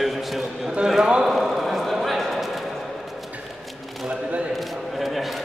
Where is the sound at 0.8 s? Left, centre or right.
Centre.